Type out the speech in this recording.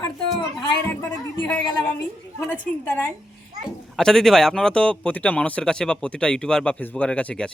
আর তো ভাইয়ের একবারে দিদি হয়ে গেলাম আমি, কোনো চিন্তা নাই। আচ্ছা দিদি ভাই, আপনারা তো প্রতিটা মানুষের কাছে বা প্রতিটা ইউটিউবার বা ফেসবুকারের কাছে গেছেন।